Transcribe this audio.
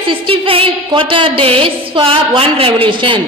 65 quarter days for one revolution.